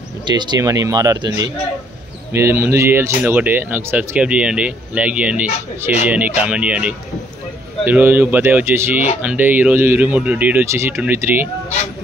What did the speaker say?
Tasty money మాట్లాడుతుంది. మీరు ముందు చేయాల్సింది ఒకటే, నాకు సబ్స్క్రైబ్ చేయండి, లైక్ చేయండి, షేర్ చేయండి, కామెంట్ చేయండి. ఈరోజు బతాయి వచ్చేసి అంటే ఈరోజు 23 డేట్ వచ్చేసి 23.